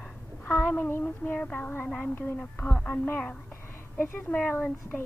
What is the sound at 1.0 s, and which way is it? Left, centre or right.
A woman's voice, left.